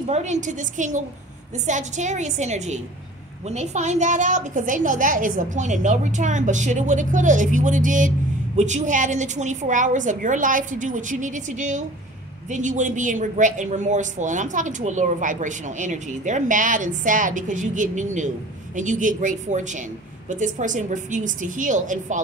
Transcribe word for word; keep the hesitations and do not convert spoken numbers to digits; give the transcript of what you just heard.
Burden to this king of the Sagittarius energy. When they find that out, because they know that is a point of no return, but shoulda, woulda, coulda. If you woulda did what you had in the twenty-four hours of your life to do what you needed to do, then you wouldn't be in regret and remorseful. And I'm talking to a lower vibrational energy. They're mad and sad because you get new, new and you get great fortune. But this person refused to heal and fall.